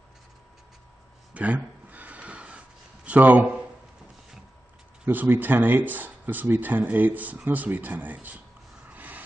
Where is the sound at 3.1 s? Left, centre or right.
Right.